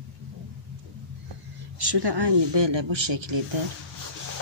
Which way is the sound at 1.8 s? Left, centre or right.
Right.